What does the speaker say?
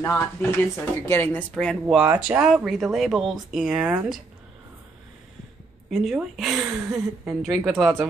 Not vegan, so if you're getting this brand, watch out, read the labels, and enjoy. And drink with lots of